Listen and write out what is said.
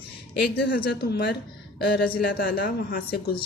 एक दिन हज़रत उमर रज़ी ताला वहाँ से गुजरे।